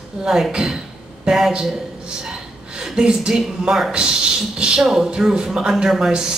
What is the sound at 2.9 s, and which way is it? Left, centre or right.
A woman's voice, centre.